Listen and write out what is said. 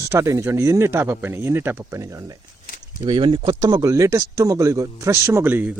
Start అయినాయి చూడండి. ఇవన్నీ టాప్ అప్ అయినాయి, ఇవన్నీ టాప్ అప్ అయినాయి చూడండి. ఇగో ఇవన్నీ కొత్త మొగ్గలు, లేటెస్ట్ మొగ్గలు, ఇగో ఫ్రెష్ మొగ్గలు. ఇగో.